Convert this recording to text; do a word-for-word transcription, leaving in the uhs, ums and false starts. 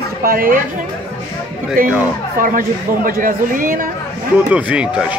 De parede, que Legal. Tem forma de bomba de gasolina. Tudo vintage.